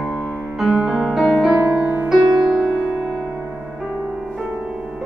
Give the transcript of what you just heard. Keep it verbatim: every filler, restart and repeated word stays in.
(no speech)